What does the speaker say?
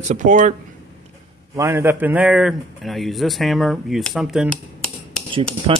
Support, line it up in there, and I use this hammer, use something that you can punch.